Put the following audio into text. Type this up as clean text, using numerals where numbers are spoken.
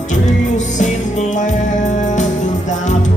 Do you see the left and